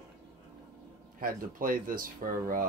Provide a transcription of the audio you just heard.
Had to play this for